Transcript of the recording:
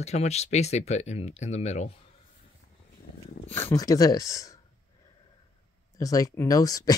Look how much space they put in the middle. Look at this. There's like no space.